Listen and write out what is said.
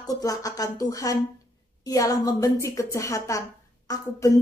Takutlah akan Tuhan, ialah membenci kejahatan. Aku benci.